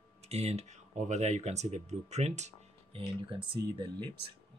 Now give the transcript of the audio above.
And over there you can see the blueprint, and you can see the lips.